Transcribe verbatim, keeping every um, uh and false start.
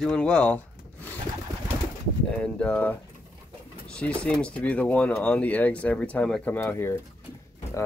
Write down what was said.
Doing well. And uh, she seems to be the one on the eggs every time I come out here.